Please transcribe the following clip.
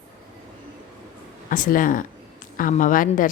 అసలు ఆ అమ్మవారిని.